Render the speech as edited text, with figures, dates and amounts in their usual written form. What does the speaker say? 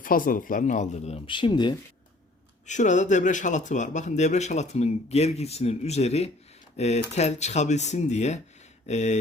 Fazlalıklarını aldırdım. Şimdi şurada debreş halatı var. Bakın debreş halatının gergisinin üzeri tel çıkabilsin diye.